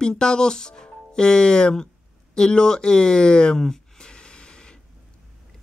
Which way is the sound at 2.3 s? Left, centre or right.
Centre.